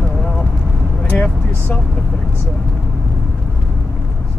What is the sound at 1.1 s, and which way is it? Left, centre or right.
Vehicle, left.